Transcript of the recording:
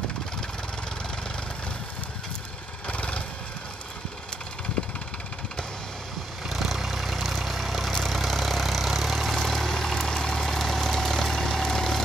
(no speech)